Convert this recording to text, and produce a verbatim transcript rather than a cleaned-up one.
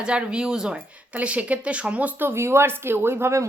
হাজার ভিউজ হয়, তাহলে সেক্ষেত্রে সমস্ত ভিউয়ার্সকে ওইভাবে।